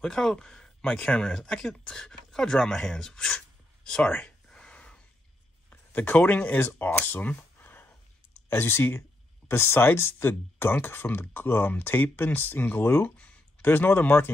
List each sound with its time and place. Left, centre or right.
0.0 s speech: centre